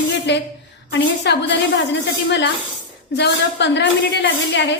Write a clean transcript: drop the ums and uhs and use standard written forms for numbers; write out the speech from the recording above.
घेतलेत आणि हे साबुदाणे भाजण्यासाठी मला जवळजवळ 15 मिनिटे लागलेली आहेत.